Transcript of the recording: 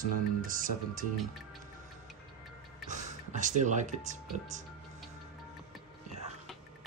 2017. I still like it, but yeah.